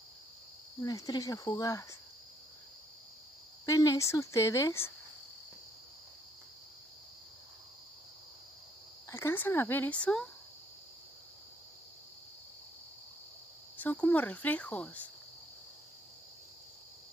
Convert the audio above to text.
Una estrella fugaz. ¿Ven eso ustedes? ¿Alcanzan a ver eso? Son como reflejos.